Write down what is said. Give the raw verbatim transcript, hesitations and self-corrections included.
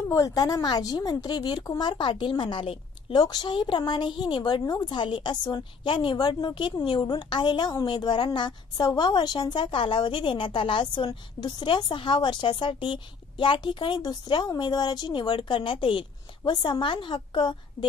बोलताना माजी मंत्री वीरकुमार पाटील म्हणाले, लोकशाहीप्रमाणे ही निवडणूक झाली असून या निवडणुकीत निवडून आलेल्या उमेदवारांना सव्वा वर्षांचा कालावधी देण्यात आला असून दुसऱ्या सहा वर्षासाठी या ठिकाणी दुसऱ्या उमेदवाराची निवड करण्यात येईल व समान हक्क.